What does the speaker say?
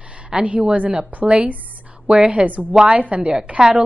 And he was in a place where his wife and their cattle